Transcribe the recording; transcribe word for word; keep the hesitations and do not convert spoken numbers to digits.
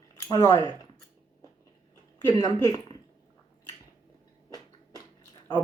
อร่อย จิ้มน้ำพริก